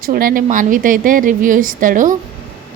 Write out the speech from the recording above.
చూడండి, మాన్విత్ అయితే రివ్యూ ఇస్తాడు.